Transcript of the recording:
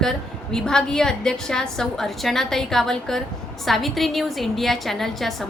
विभागीय अध्यक्षा सौ अर्चनाताई कावलकर, सावित्री न्यूज इंडिया चॅनलच्या.